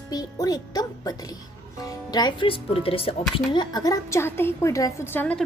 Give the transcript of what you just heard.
और एकदम पतली। ड्राई फ्रूट्स पूरी तरह से ऑप्शनल है, अगर आप चाहते हैं कोई ड्राई फ्रूट्स डालना तो।